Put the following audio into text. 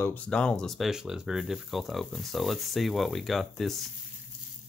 Donald's especially is very difficult to open. So let's see what we got this.